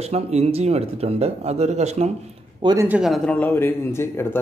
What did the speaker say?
കഷ്ണം ഇഞ്ചിയും എടുത്തിട്ടുണ്ട്. അതൊരു കഷ്ണം 1 ഇഞ്ച് കനത്തിനുള്ള ഒരു ഇഞ്ചി എടുത്താൽ.